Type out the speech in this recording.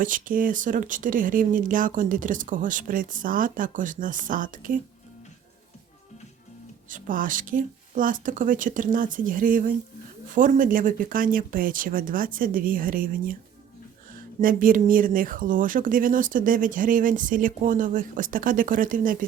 Очки 44 гривні для кондитерського шприца, також насадки, шпажки пластикові 14 гривень, форми для випікання печива 22 гривні. Набір мірних ложок 99 гривень силіконових. Ось така декоративна.